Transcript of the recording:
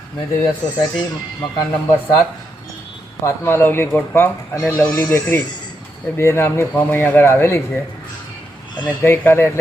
મેધવ્યા society, મકાન number 7, Fatma lovely goat farm અને lovely bakery, એ બે નામની ફર્મ અહીંયા આગળ આવેલી છે. અને ગઈકાલે એટલે